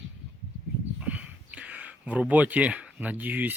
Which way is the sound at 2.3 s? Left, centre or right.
Right.